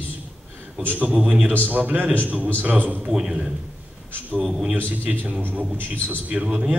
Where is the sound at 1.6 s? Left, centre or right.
Right.